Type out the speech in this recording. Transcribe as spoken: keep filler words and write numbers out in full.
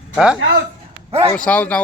হ্যাঁ, ও সাহস না।